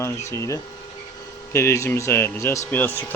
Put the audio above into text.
İzniyle pirincimizi ayarlayacağız. Biraz su.